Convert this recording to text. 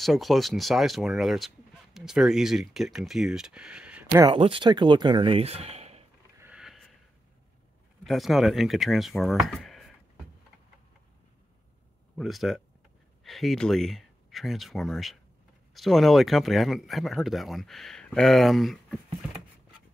So close in size to one another, it's very easy to get confused. Now, let's take a look underneath. That's not an Inca transformer. What is that? Hadley Transformers. Still an LA company. I haven't heard of that one.